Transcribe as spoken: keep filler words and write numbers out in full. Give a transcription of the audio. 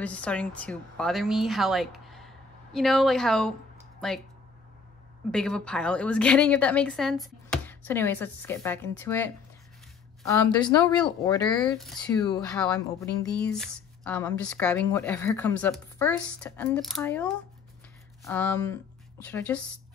Was just starting to bother me how like, you know, like how like big of a pile it was getting, if that makes sense. So anyways, let's just get back into it. Um, there's no real order to how I'm opening these. Um, I'm just grabbing whatever comes up first in the pile. Um, should I just